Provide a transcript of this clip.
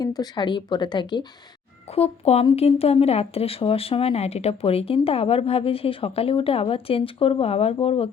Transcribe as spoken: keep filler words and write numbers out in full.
কিন্তু শাড়ি পরে থাকি। খুব কম কিন্তু আমি রাত্রে শোয়ার সময় নাইটিটা পরি, কিন্তু আবার ভাবি সেই সকালে উঠে আবার চেঞ্জ করব, আবার পরবো।